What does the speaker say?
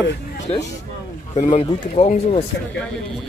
Schlecht. Könnte man gut gebrauchen, sowas.